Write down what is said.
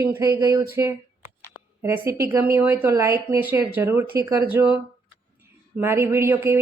થઈ ગયું છે. રેસીપી ગમી હોય તો લાઇક ને શેર જરૂરથી કરજો. મારી વિડીયો કેવી